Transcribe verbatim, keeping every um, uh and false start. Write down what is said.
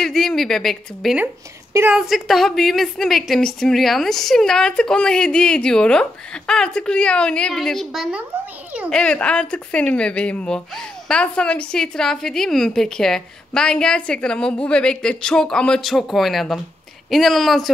Sevdiğim bir bebekti benim. Birazcık daha büyümesini beklemiştim Rüya'nın. Şimdi artık ona hediye ediyorum. Artık Rüya oynayabilir. Yani bana mı veriyorsun? Evet, artık senin bebeğin bu. Ben sana bir şey itiraf edeyim mi peki? Ben gerçekten ama bu bebekle çok ama çok oynadım. İnanılmaz çok.